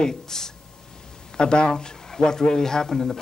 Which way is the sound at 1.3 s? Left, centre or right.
Left.